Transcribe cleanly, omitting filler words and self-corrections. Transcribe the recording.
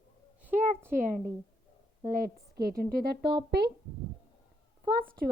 Share చేయండి. Let's get into the topic. First.